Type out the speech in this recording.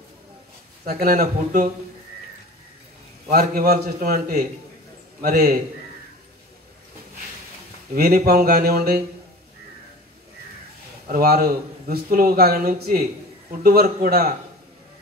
చక్కనైన ఫుడ్డు, వారికి ఇవ్వాల్సినటువంటి మరి యూనిఫామ్ కానివ్వండి, మరి వారు దుస్తులు కాని నుంచి ఫుడ్ వరకు కూడా.